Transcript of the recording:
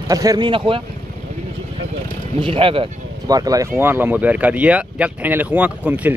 الخير منين أخويا؟ من جهة الحافات. تبارك الله الاخوان، اللهم بارك. هذه هي ديال الطحينه الاخوان كتكون.